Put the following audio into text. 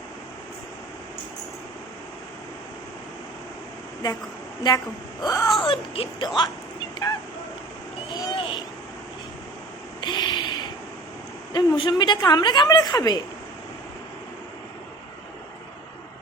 দেখো দেখো, ও কি টক, কি টক। মুসম্বিটা কামড়ে কামড়ে খাবে।